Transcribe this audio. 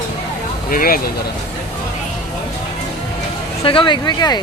वेगळाच आहे जरा. सगळं वेगवेगळं आहे.